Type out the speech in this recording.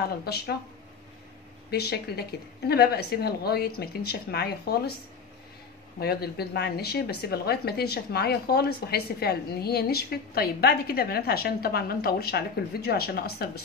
على البشرة بالشكل ده كده. أنا بقى اسيبها لغاية ما تنشف معايا خالص، بياض البيض مع النشا بسيبها لغاية ما تنشف معايا خالص وأحس فعلا ان هي نشفت. طيب بعد كده يا بنات، عشان طبعا ما نطولش عليكم الفيديو عشان أقصر.